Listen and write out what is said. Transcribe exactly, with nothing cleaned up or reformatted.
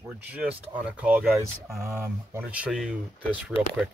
We're just on a call, guys. Um, I wanted to show you this real quick.